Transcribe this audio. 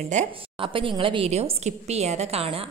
അപ്പം നിങ്ങളെ video skip ചെയ്യാതെ കാണുക.